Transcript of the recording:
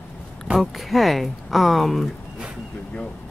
Okay. This is the yoke.